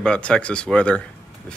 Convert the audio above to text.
About Texas weather.